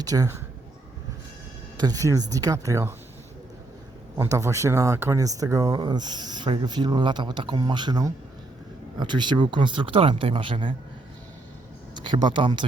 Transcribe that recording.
Ten film z DiCaprio. On tam właśnie na koniec tego swojego filmu latał taką maszyną. Oczywiście był konstruktorem tej maszyny. Chyba tam coś.